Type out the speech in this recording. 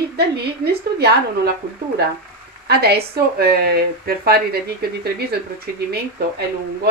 Da lì ne studiarono la cultura. Adesso per fare il radicchio di Treviso il procedimento è lungo.